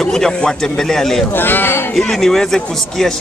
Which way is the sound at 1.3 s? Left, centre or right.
Left.